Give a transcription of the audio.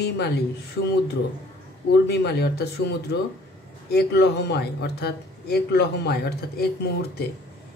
উর্মিমালি সমুদ্র, উর্মিমালি অর্থাৎ সমুদ্র। এক লহমায় অর্থাৎ এক লহমায় অর্থাৎ এক মুহূর্তে।